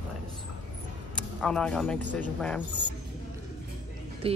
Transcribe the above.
Place. I don't know, I gotta make decisions, man.